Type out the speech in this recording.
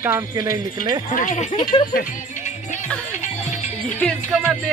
काम के नहीं निकले। ये इसको मैं।